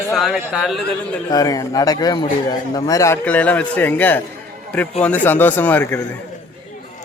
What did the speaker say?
பாருங்க, நடக்கவே முடியல. இந்த மாதிரி ஆட்களை எல்லாம் வச்சுட்டு எங்கே ட்ரிப் வந்து சந்தோஷமா இருக்கிறது.